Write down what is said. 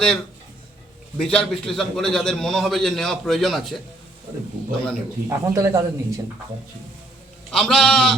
বিচার বিশ্লেষণ করে যাদের মনে হবে যে নেওয়া প্রয়োজন আছে, আমরা নেব। এখন তাহলে কাদের নিচ্ছেন? আমরা।